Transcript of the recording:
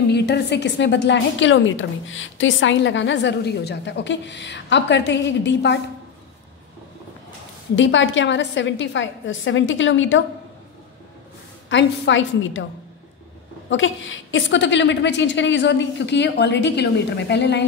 Metre से किस में बदला है, किलोमीटर में, तो ये साइन लगाना ज़रूरी हो जाता है। ओके, अब करते हैं एक D part. D part क्या हमारा 70 kilometre and 5 metre. Okay, इसको तो किलोमीटर में चेंज करने की जरूरत नहीं क्योंकि ये ऑलरेडी किलोमीटर में, पहले लाइन।